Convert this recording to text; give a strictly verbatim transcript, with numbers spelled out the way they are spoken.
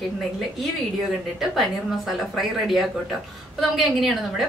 ഉണ്ടെങ്കിൽ ഈ വീഡിയോ കണ്ടിട്ട് പനീർ മസാല ഫ്രൈ റെഡിയാക്കും കേട്ടോ. അപ്പോൾ നമുക്ക് എങ്ങനെയാണ് നമ്മുടെ